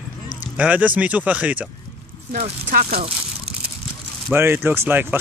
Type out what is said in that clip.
هذا سميتو فخيته. No, taco. But it looks like.